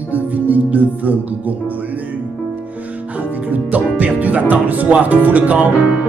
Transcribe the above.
De vinyle, de funk gondolé. Avec le temps perdu, va-t'en le soir, tu fous le camp.